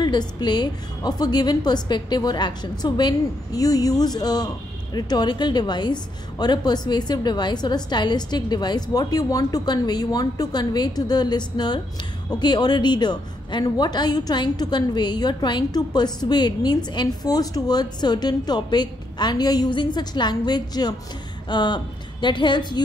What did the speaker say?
Display of a given perspective or action. So when you use a rhetorical device or a persuasive device or a stylistic device, what you want to convey? You want to convey to the listener, okay, or a reader. And what are you trying to convey? You are trying to persuade, means enforce towards certain topic, and you are using such language that helps you.